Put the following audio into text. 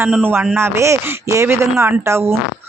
నన్ను నువ్వు అన్నావే, ఏ విధంగా అంటావు?